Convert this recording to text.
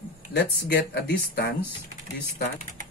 Let's get a distance.